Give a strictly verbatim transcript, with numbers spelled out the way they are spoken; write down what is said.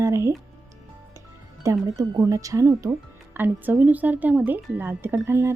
आहे, त्यामुळे तो घोळणा छान होतो. आणि चवीनुसार त्यामध्ये लाल तिखट घालणार.